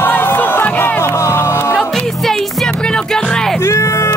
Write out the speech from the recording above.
Lo quise y siempre lo querré.